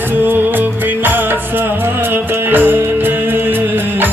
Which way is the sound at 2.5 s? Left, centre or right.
Right.